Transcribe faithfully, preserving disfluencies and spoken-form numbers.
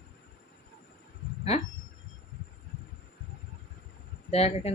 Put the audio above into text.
হ্যাঁ, দেখ এখানে।